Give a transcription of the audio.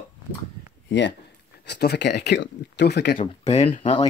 Yeah. So don't forget to burn that like.